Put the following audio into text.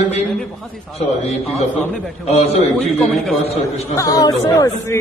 मैंने वहां से Sir, please आप सामने बैठे हुए sir, एक चीज first Krishna sir.